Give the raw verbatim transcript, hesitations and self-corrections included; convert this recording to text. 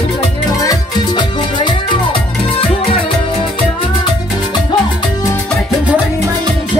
Cumpleañero, ¿eh? El cumpleañero. Una goza.